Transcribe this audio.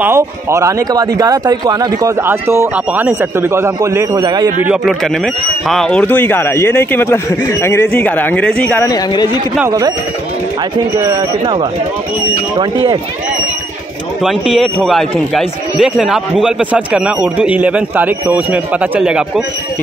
आओ और आने के बाद 11 तारीख को आना, because आज तो आप आ नहीं सकते, because हमको लेट हो जाएगा ये वीडियो अपलोड करने में। हाँ उर्दू 11, ये नहीं कि मतलब अंग्रेजी 11, अंग्रेजी 11 नहीं, अंग्रेजी कितना होगा भाई? I think कितना होगा, 28 होगा I think guys. देख लेना आप गूगल पे सर्च करना उर्दू 11 तारीख, तो उसमें पता चल जाएगा आपको कि।